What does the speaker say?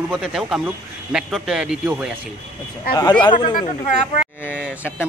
পূৰ্বতে তেওঁ কামৰূপ মেট্ৰ'ত দ্বিতীয় হৈ আছিল। ছেপ্টেম্বৰ।